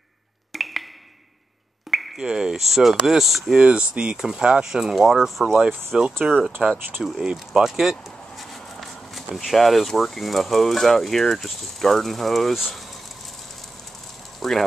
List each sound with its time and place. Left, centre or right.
0.5 s a sound: centre
1.9 s a sound: centre
2.1 s speech: centre
3.5 s speech: right; by 5.6 s centre
5.9 s speech: centre
6.6 s speech: centre
7.2 s speech: centre
7.7 s speech: centre
14.4 s a sound: centre